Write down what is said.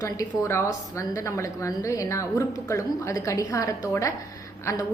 24 hours வந்து நம்மளுக்கு வந்து என்ன உறுப்புகளும் அது கடிகாரத்தோட அந்த.